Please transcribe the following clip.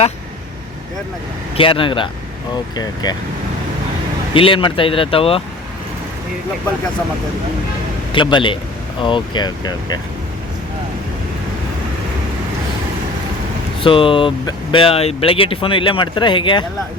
KR Nagar. Okay. ಇಲ್ಲೇನು ಮಾಡ್ತಾ ಇದ್ದೀರಾ ತಾವು? ಕ್ಲಬ್ಬಲ್ಲಿ ಕೆಲಸ ಮಾಡ್ತಾ ಇದ್ದೀವಿ. ಕ್ಲಬ್ಬಲ್ಲಿ. Okay. So ಬೆಳಗ್ಗೆ ಟಿಫನು ಇಲ್ಲೇ ಮಾಡ್ತೀರಾ ಹೇಗೆ? ಎಲ್ಲ.